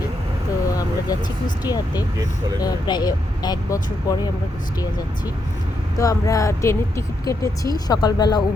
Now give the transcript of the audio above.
তো আমরা যাচ্ছি কুষ্টিয়াতে, প্রায় এক বছর পরে আমরা কুষ্টিয়া যাচ্ছি। তো আমরা ট্রেনের টিকিট কেটেছি সকালবেলা।